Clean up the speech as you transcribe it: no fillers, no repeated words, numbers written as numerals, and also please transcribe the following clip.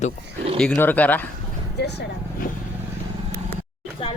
Ignore करा. Just shut up.